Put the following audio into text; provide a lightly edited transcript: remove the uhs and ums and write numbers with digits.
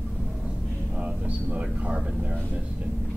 There's another carbon there, I missed it.